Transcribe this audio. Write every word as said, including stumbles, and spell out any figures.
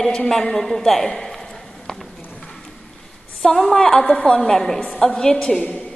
It a memorable day. Some of my other fond memories of year two.